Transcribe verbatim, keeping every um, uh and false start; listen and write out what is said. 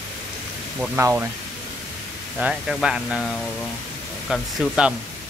Một màu này. Đấy, các bạn cần sưu tầm.